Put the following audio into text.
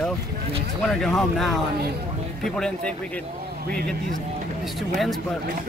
I mean, it's win or go home now. I mean, people didn't think we could get these two wins, but we